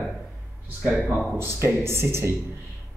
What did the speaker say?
It's a skate park called Skate City.